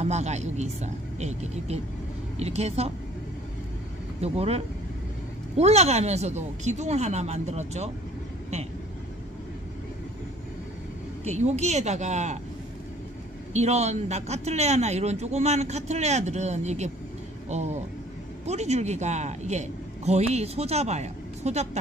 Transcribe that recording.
가마가 여기 있어요. 예, 이렇게 해서 요거를 올라가면서도 기둥을 하나 만들었죠. 예. 여기에다가 이런 카틀레아나 이런 조그마한 카틀레아들은 이게 뿌리 줄기가 이게 거의 소잡아요. 소잡다.